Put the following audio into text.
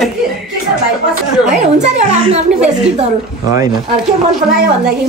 है हुन्छ नि एउटा आफ्नो आफ्नो बेस्ट गीतहरू। होइन। के मन परायो भन्दाखेरि।